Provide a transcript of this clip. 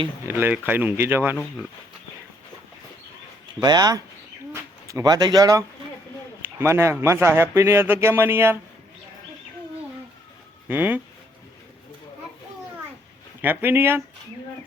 એટલે ખાઈને ઊંઘી જવાનું. ભયા, ઊભા થઈ જાડો. મને happy new year તો કેમ મને યાર? Happy new year.